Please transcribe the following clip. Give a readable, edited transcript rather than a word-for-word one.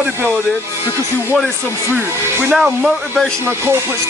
Bodybuilding because we wanted some food. We're now motivational corporate.